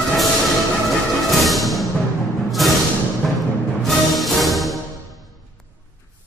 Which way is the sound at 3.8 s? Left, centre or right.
Centre.